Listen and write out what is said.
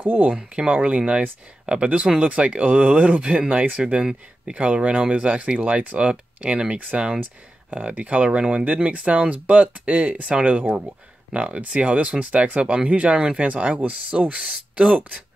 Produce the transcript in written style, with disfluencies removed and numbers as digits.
Cool. Came out really nice. But this one looks like a little bit nicer than the Kylo Ren helmet. It actually lights up and it makes sounds. The Kylo Ren one did make sounds, but it sounded horrible. Now, let's see how this one stacks up. I'm a huge Iron Man fan, so I was so stoked.